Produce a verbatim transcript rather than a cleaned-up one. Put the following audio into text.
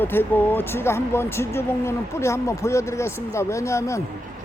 되고 제가 한번 진주목련은 뿌리 한번 보여드리겠습니다. 왜냐하면.